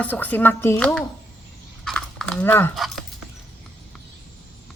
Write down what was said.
Pasok si Mateo. Hala.